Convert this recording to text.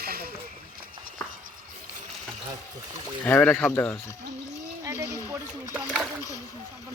হ্যাঁ, এটা সাপ দেখা যাচ্ছে।